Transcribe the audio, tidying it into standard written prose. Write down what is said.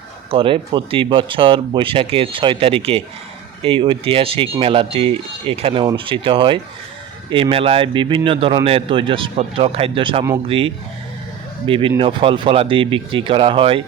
করে। প্রতি বছর বৈশাখের 6 তারিখে এই ঐতিহাসিক মেলাটি এখানে অনুষ্ঠিত হয়। এই মেলায় বিভিন্ন ধরনের তৈজসপত্র, খাদ্য সামগ্রী, বিভিন্ন ফল ফলাদি বিক্রি করা হয়।